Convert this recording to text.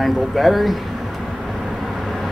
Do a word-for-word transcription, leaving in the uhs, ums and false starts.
Nine volt battery.